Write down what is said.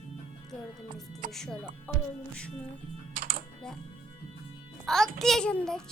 Gördüğünüz gibi şöyle alalım şunu. Ve atlayacağım da.